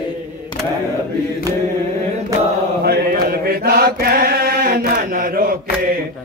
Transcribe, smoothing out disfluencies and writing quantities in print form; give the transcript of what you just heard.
मैं अभी जिंदा। अलविदा कहना न रोके।